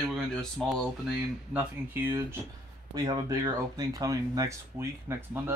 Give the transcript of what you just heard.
We're going to do a small opening, nothing huge. We have a bigger opening coming next week, next Monday.